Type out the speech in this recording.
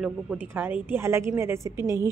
लोगों को दिखा रही थी। हालांकि मैं रेसिपी नहीं।